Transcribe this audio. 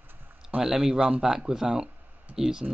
Alright, let me run back without using